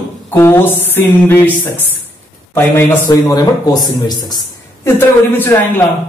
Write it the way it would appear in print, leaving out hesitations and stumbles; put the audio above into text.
Cos inverse x. Pi minus y എന്ന് പറയുമ്പോൾ cos inverse X. ഇത്ര ഒരുമിച്ചൊരു ആംഗിളാണ്.